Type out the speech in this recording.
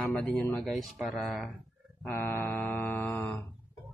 Tama din yan mga guys para.